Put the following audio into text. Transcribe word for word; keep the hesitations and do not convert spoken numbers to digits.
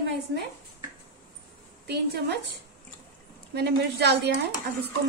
मैं इसमें तीन चम्मच मैंने मिर्च डाल दिया है। अब इसको।